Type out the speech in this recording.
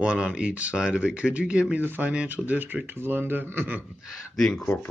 One on each side of it. Could you get me the financial district of Lunda? The